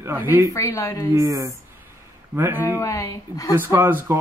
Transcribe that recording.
Maybe freeloaders. Yeah. No way. This guy's got